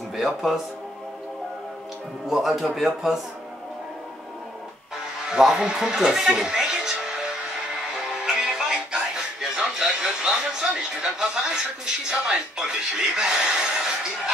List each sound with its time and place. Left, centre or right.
2.2 s a man's voice: centre
5.3 s speech: centre
7.9 s music: centre